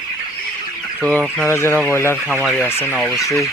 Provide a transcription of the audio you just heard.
তো আপনারা যারা ব্রয়লার খামারি আছেন অবশ্যই।